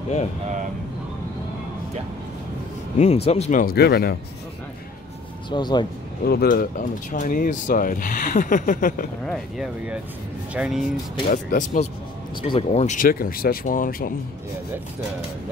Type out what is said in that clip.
Yeah. Yeah. Something smells good right now. Oh, nice. Smells like a little bit of on the Chinese side. All right, yeah, we got some Chinese pastry. That smells like orange chicken or Szechuan or something. Yeah, that's